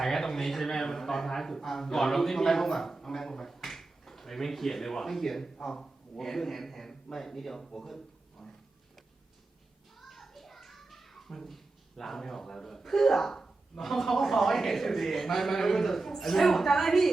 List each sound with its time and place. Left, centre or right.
0.0 s speech: centre
7.7 s a sound: centre
10.0 s children playing: centre
11.4 s a man's voice: centre